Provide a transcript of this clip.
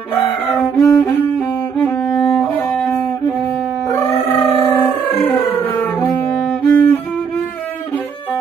(no speech)